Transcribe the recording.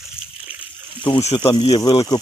Тому що там є.